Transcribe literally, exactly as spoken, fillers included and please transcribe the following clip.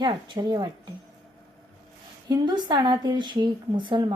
आश्चर्य वाटते. हिंदुस्थानातील शीख, मुसलमान.